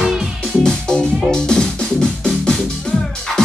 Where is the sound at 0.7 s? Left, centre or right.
Centre.